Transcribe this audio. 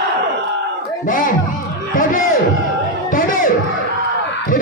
Nah, Kade.